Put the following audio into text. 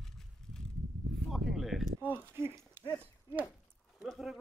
Fucking licht. Oh, kiek. Dit. Hier. Luchtdruk.